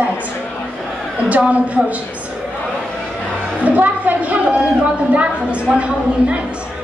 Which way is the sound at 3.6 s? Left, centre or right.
Right.